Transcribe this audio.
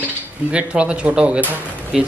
Gate थोड़ा सा छोटा हो गया था।